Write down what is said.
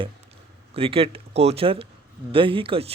Cricket ಕೋಚರ್ ದೈಹಿಕ.